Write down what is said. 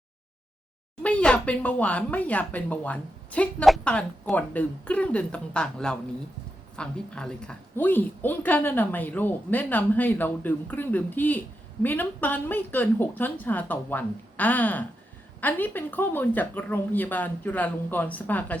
ไม่อยากเป็นเบาหวานไม่อยากเป็นเบาหวาน เช็คน้ำตาลก่อนดื่มเครื่องดื่มต่างๆ เหล่านี้ ฟังพี่พาเลยค่ะอุ้ยองค์การอนามัยโลกแนะนำให้เราดื่มเครื่องดื่มที่มีน้ำตาลไม่เกิน 6 ช้อนชาต่อวัน อันนี้เป็นข้อมูลจากโรงพยาบาลจุฬาลงกรณ์สภากา